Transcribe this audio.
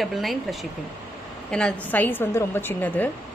999 plus shipping. ஏன்னா அது size வந்து ரொம்ப சின்னது.